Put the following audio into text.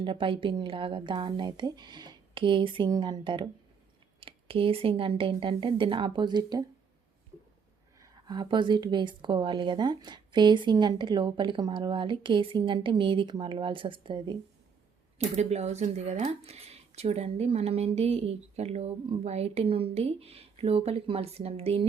Piping లాగా దాన్ని అయితే కేసింగ్ అంటారు. కేసింగ్ అంటే ఏంటంటే దీన్ని ఆపోజిట్ వేసుకోవాలి కదా. ఫేసింగ్ అంటే లోపలికి మలవాలి, కేసింగ్ అంటే మీదికి మలవాల్సి వస్తుంది. ఇప్పుడు బ్లౌజ్ ఉంది కదా చూడండి, మనం ఏంటి ఇక్కడ బయటి నుండి లోపలికి మలిసినాం, దీన్ని.